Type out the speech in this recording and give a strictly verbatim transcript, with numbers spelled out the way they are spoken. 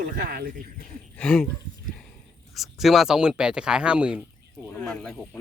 ราคาเลย ซื้อมาสองหมื่นแปดจะขายห้าหมื่น โอ้น้ำมันไรหก